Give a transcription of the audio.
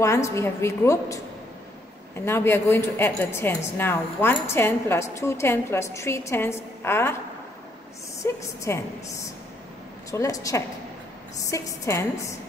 Ones we have regrouped, and now we are going to add the tens. Now 1 ten plus 2 ten plus 3 tens are 6 tens. So let's check. 6 tens.